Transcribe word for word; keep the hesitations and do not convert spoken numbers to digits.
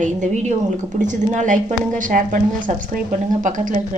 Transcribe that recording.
இந்த வீடியோ உங்களுக்கு பிடிச்சதுன்னா லைக் பண்ணுங்கள், ஷேர் பண்ணுங்கள், சப்ஸ்கிரைப் பண்ணுங்கள். பக்கத்தில் இருக்கிற